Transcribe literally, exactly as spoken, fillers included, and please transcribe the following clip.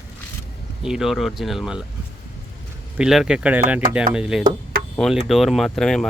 ఈ door original. మళ్ళీ పిల్లర్కి ఎక్కడ ఎలాంటి డ్యామేజ్ లేదు, ఓన్లీ డోర్ మాత్రమే.